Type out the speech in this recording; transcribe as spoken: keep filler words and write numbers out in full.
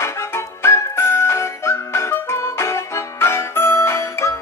(no speech)